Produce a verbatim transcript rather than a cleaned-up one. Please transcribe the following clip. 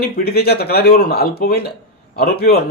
पीडितेच्या तक्रारीवरून अल्पवयीन आरोपीवर.